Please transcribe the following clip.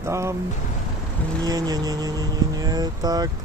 Tam. Nie, nie, nie, nie, nie, nie, nie, tak.